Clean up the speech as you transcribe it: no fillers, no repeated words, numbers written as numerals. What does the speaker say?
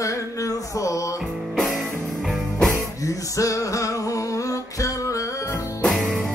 New Ford. You said I own a Cadillac.